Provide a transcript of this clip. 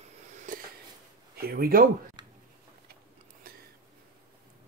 Here we go.